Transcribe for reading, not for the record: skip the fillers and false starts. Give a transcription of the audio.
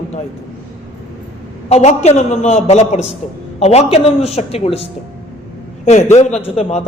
ಉಂಟಾಯಿತು. ಆ ವಾಕ್ಯ ನನ್ನನ್ನು ಬಲಪಡಿಸಿತು, ಆ ವಾಕ್ಯ ನನ್ನನ್ನು ಶಕ್ತಿಗೊಳಿಸಿತು. ದೇವರು ನನ್ನ ಜೊತೆ.